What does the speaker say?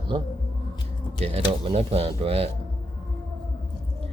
နော်။ကဲအဲ့တော့မနက်ဖြန်အတွက်။